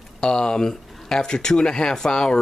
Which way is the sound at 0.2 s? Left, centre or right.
Centre.